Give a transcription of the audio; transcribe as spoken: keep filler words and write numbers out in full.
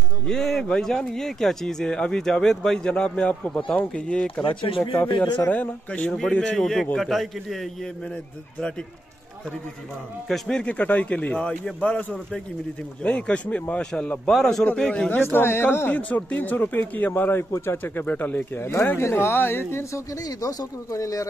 ये भाईजान ये क्या चीज़ है? अभी जावेद भाई जनाब मैं आपको बताऊं कि ये कराची में काफी अरसा रहे ना, ये बड़ी अच्छी उर्दू बोलते हैं। कटाई के लिए ये मैंने दराटी खरीदी थी वहाँ कश्मीर की कटाई के लिए। हाँ, ये बारह सौ रुपए की मिली थी मुझे। नहीं कश्मीर माशाअल्लाह बारह सौ रुपए की। ये तो हम कल तीन सौ तीन सौ रुपए की हमारा एक वो चाचा का बेटा लेके आया, लाया कि नहीं? हाँ, ये तीन सौ की नहीं, दो सौ की भी कोई नहीं ले रहा।